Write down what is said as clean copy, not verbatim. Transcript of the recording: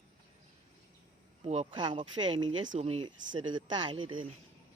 บวบข้างบักแฟงนี่ยายสุมนี่สะเดือตายเลยเด้อนี่